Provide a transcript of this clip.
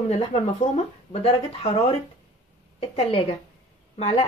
من اللحمة المفرومه بدرجة حرارة التلاجة، معلقه.